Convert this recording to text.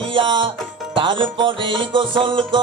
তারপরেই গোসল।